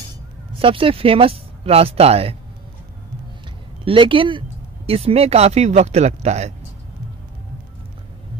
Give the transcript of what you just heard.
सबसे फेमस रास्ता है, लेकिन इसमें काफ़ी वक्त लगता है।